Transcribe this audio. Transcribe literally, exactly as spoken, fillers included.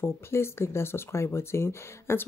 Please click that subscribe button and.